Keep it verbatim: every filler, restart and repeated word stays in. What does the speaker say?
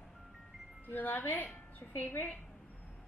Do you love it? It's your favorite?